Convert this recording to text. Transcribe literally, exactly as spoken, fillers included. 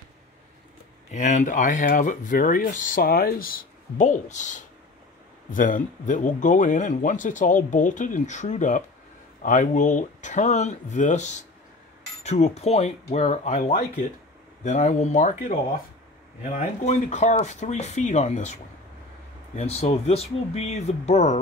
And I have various size bolts then that will go in, and once it's all bolted and trued up, I will turn this to a point where I like it. Then I will mark it off, and I'm going to carve three feet on this one. And so this will be the burr.